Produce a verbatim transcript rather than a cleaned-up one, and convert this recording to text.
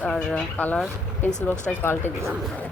আর colour pencil বক্সটা পাল্টে দিলাম।